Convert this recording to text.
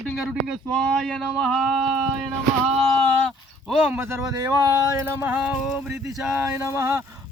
Rooting स्वाय नमः नमः. ओम सर्वदेवाय नमः. ओम ऋतिशाय नमः.